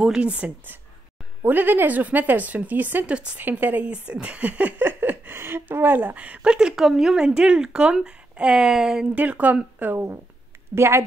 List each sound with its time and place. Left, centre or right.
0.2 s speech: right
1.4 s speech: right
3.1 s speech: right
3.3 s speech: right
4.7 s speech: right
6.1 s speech: right
9.1 s speech: right
9.9 s speech: right